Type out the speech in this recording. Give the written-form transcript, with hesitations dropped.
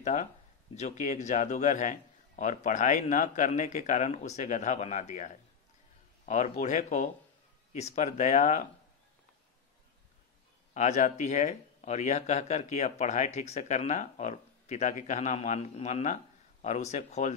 पिता जो कि एक जादूगर हैं और पढ़ाई न करने के कारण उसे गधा बना दिया है। और बूढ़े को इस पर दया आ जाती है और यह कहकर कि अब पढ़ाई ठीक से करना और पिता के कहना मानना, और उसे खोल।